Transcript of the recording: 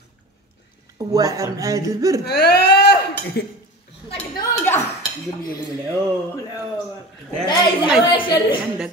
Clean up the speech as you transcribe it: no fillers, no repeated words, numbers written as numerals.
واعر مع هاد البرد. طقطوقه. قول لي ملعون. دايز عواشر. عندك.